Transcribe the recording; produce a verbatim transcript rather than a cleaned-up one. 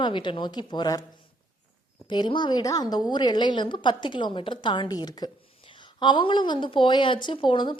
வீட்டை நோக்கி போகிறார். பெரியம்மா வீடு அந்த ஊர் எல்லையிலேருந்து பத்து கிலோமீட்டர் தாண்டி இருக்குது. அவங்களும் வந்து போயாச்சு. போனதும்.